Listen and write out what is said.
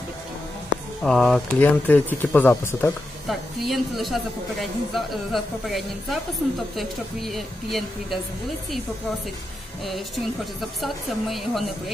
А клієнти тільки по запису, так? Так, клієнти лише за попереднім записом, тобто якщо клієнт прийде з вулиці і попросить, що він хоче записатися, ми його не приймемо.